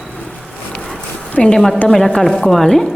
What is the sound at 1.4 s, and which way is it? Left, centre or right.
Speech, left.